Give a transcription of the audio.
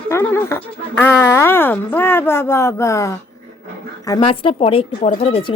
না না না, আম, বাবা বাবা। আর মাছটা পরে একটু পরে পরে বেছে।